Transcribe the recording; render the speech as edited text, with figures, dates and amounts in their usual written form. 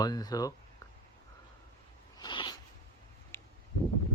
원석.